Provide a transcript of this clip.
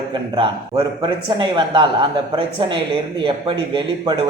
இருக்கின்றான். ஒரு பிரச்சனை வந்தால் அந்த பிரச்சனையிலிருந்து எப்படி வெளிப்படுவது?